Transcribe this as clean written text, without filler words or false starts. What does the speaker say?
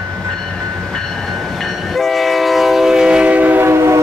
(no speech)